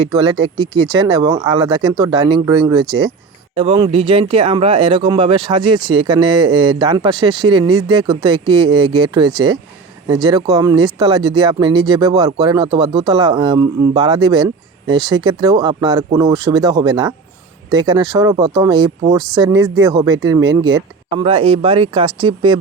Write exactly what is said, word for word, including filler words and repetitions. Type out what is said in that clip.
Toilet, একটি kitchen এবং আলাদা কিন্তু ডাইনিং ড্রয়িং রয়েছে। এবং ডিজাইনটি আমরা এরকমভাবে সাজিয়েছি। এখানে ডান পাশে সিঁড়ির নিচ দিয়ে কিন্তু একটি গেট রয়েছে। যেরকম নিচতলা যদি আপনি নিজে ব্যবহার করেন অথবা দোতলা ভাড়া দিবেন, সেক্ষেত্রেও আপনার কোনো অসুবিধা হবে না। তো এখানে সর্বপ্রথম এই পোর্সের নিচ দিয়ে হবে এটির মেন গেট। আমরা এই বাড়ির কাজটি পেয়ে।